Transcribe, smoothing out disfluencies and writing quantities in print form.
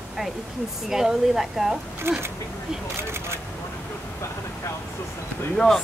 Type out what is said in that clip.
All right, you can slowly let go. Yeah.